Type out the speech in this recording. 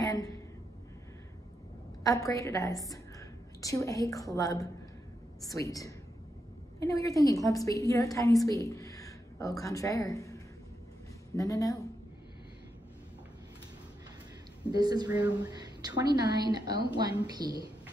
And upgraded us to a club suite. I know what you're thinking, club suite, you know, tiny suite. Au contraire. No, no, no. This is room 2901P.